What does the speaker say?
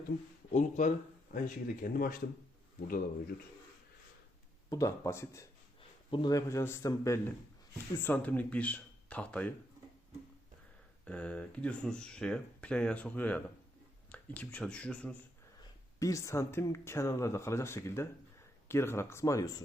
Olukları aynı şekilde kendim açtım. Burada da mevcut. Bu da basit. Bunda da yapacağınız sistem belli. 3 santimlik bir tahtayı gidiyorsunuz şeye, planya sokuyor ya da 2,5'a düşürüyorsunuz. 1 santim kenarlarda kalacak şekilde geri kalan kısmı alıyorsunuz.